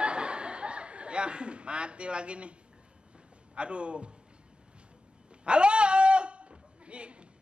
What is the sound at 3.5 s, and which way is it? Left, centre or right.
Speech, right.